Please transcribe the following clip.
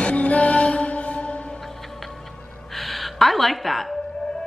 I like that.